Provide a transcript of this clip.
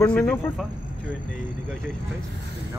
Government offer? During the negotiation phase?